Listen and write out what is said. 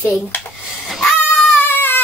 Thing.